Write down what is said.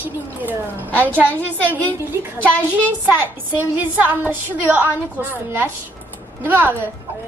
2000 lira. Yani Kenji'nin sevgilisi anlaşılıyor, aynı kostümler. Değil mi abi?